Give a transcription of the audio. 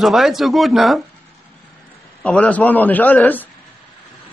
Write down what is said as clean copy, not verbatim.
Soweit, so gut, ne? Aber das war noch nicht alles.